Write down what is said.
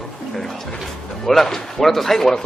네, 하게 됐습니다. 워낙 또 사이가 워낙 또.